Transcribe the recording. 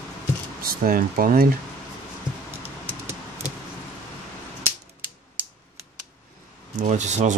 Ставим панель. Давайте сразу.